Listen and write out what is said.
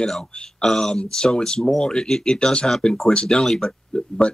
So it's more, it does happen coincidentally, but